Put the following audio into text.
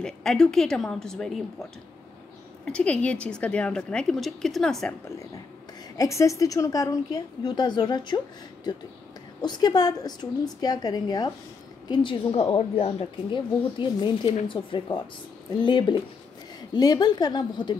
Adequate amount is very important, ठीक है। ये चीज़ का ध्यान रखना है कि मुझे कितना सैंपल लेना है, एक्सेस तہِ छुन करुन कह, यूता ज़रूरत छु त्युतुय। उसके बाद स्टूडेंट्स क्या करेंगे आप, किन चीज़ों का और ध्यान रखेंगे, वो होती है maintenance of records, labelling. Label करना बहुत।